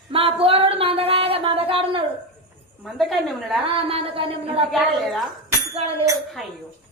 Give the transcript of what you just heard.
మా పోరడు మందకాడున్నాడు. మందకాన్నే ఉన్నాడా? మందకాడనే ఉన్నాడు. ఇంటికాడ లేదా? ఇంటికాడ లేదు. అయ్యో.